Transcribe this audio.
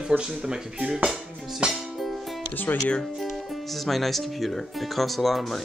Unfortunate that my computer is broken. You see this right here. This is my nice computer. It costs a lot of money.